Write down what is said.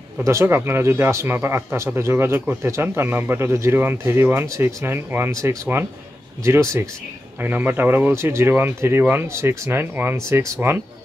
তো দর্শক, আপনারা যদি আসমা আক্তার সাথে যোগাযোগ করতে চান, তার নাম্বারটা হচ্ছে 01316916106। আমি নাম্বারটা আবারও বলছি, 013169161।